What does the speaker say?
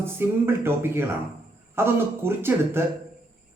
Simple ടോപ്പിക്കുകളാണ്. അതൊന്ന് കുറിച്ചെടുത്ത്.